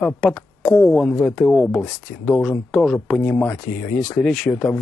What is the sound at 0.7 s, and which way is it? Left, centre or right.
Speech, centre.